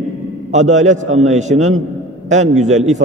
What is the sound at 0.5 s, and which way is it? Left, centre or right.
A man's voice, right.